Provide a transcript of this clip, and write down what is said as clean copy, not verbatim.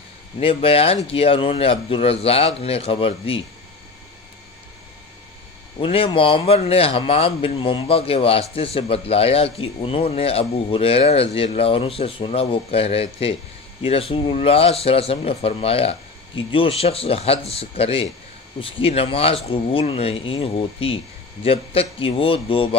ने बयान किया, उन्होंने अब्दुर्रज़्ज़ाक ने खबर दी, उन्हें मुअम्मर ने हमाम बिन मुम्बा के वास्ते से बतलाया कि उन्होंने अबू हुरैरा रज़ी अल्लाह अन्हु से सुना, वो कह रहे थे कि रसूलुल्लाह सल्लल्लाहु अलैहि वसल्लम ने फरमाया कि जो शख्स हदस करे उसकी नमाज कबूल नहीं होती जब तक कि वो दो।